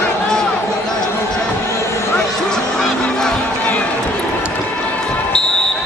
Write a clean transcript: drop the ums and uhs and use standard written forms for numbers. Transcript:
National champion.